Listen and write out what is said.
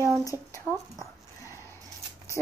On TikTok.